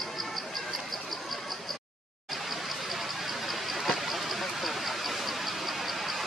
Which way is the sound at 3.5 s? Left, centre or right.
Centre.